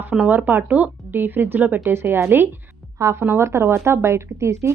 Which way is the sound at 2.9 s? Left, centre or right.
Right.